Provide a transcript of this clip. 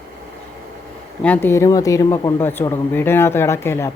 ഞാൻ തീരുമ്പോൾ തീരുമ്പോൾ കൊണ്ടുവച്ച് കൊടുക്കും. വീടിനകത്ത് കിടക്കുകയില്ല.